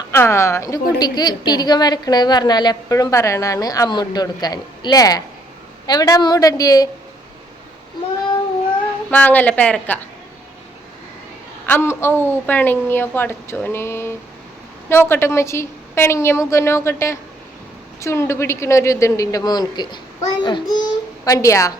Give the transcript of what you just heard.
ആ, എന്റെ കുട്ടിക്ക് പിരികം വരക്കണത് പറഞ്ഞാൽ എപ്പോഴും പറയണാണ് അമ്മിട്ട് കൊടുക്കാൻ അല്ലേ? എവിടെ അമ്മിടണ്ടിയേ? മാങ്ങല്ല, പേരക്ക. ഓ പിണങ്ങിയ പടച്ചോനെ. നോക്കട്ടെ ഉമ്മച്ചി, പിണങ്ങിയ മുഖം നോക്കട്ടെ. ചുണ്ട് പിടിക്കണ ഒരു ഇതുണ്ട് എന്റെ മോനിക്ക്. വണ്ടിയാ?